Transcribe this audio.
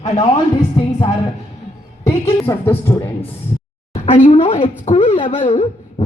And all these things are taken of the students. And you know, at school level,